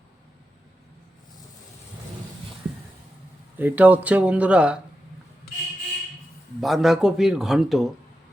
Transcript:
এটা হচ্ছে বন্ধুরা বাঁধাকপির ঘন্ট।